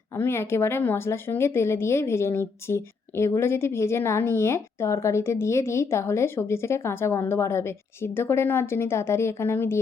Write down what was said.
আমি একেবারে মশলার সঙ্গে তেলে দিয়েই ভেজে নিচ্ছি। এগুলো যদি ভেজে না নিয়ে তরকারিতে দিয়ে দিই তাহলে সবজি থেকে কাঁচা গন্ধ বার হবে। সিদ্ধ করে নেওয়ার জন্য তাড়াতাড়ি এখানে আমি দিয়ে।